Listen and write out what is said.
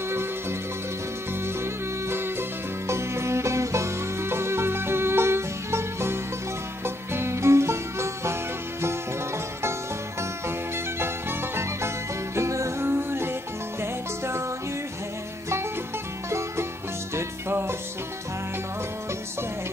The moonlit danced on your hair. We stood for some time on the stair.